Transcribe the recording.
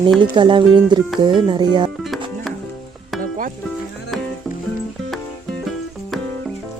நெல்லிக்காய்லாம் விழுந்திருக்கு நிறையா.